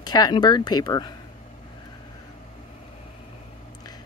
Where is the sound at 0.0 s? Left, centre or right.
Centre.